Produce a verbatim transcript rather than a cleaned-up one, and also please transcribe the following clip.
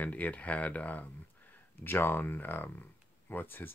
And it had um, John, um, what's his